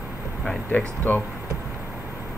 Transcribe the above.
My desktop.